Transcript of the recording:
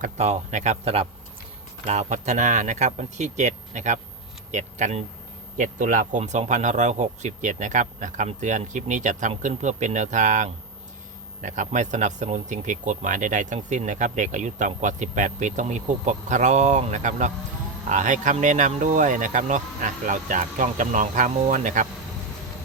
กันต่อนะครับสำหรับ ลาวพัฒนานะครับวันที่ 7 นะครับ 7 กัน 7 ตุลาคม 2567 นะครับนะคำเตือนคลิปนี้จะทำขึ้นเพื่อเป็นแนวทาง นะครับไม่สนับสนุนสิ่งผิดกฎหมายใดๆทั้งสิ้นนะครับ เด็กอายุต่ำกว่า 18 ปีต้องมีผู้ปกครองนะครับเนาะ ให้คำแนะนำด้วยนะครับเนาะอ่ะเราจากช่องจำนองพามวลนะครับ